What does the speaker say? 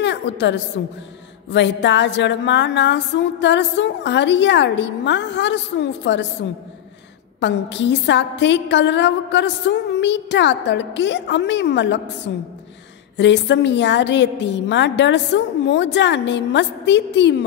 ઉતરશું. વહેતા જળમાં નાહશું તરશું, હરિયાળીમાં હરશું ફરશું. પંખી સાથે કલરવ કરશું, મીઠા તડકે અમે મલકશું. રેશમિયા રેતીમાં ઢળશું, મોજાને મસ્તીથી.